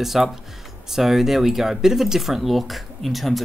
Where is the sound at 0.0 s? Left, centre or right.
Centre.